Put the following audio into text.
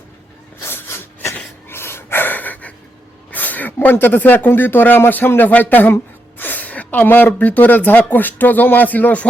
মন চাইতেছে এখন দিয়ে তোরা আমার সামনে পাইতাম, আমার ভিতরে যা কষ্ট জমা ছিল।